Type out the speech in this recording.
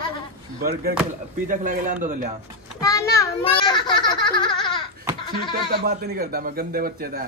Burger खिला, pizza खिला के लांदा तो लिया। ना ना, ठीक है, बात नहीं करता मैं गंदे बच्चे था।